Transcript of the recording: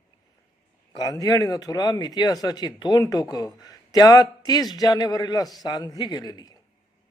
गांधी आणि नथुराम इतिहासाची दोन टोकं त्या 30 जानेवारीला सांधली गेलेली.